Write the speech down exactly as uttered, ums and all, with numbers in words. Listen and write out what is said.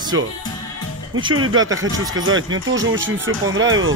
Все. Ну что, ребята, хочу сказать, мне тоже очень все понравилось.